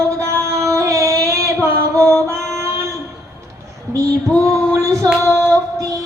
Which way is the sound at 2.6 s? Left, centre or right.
Right.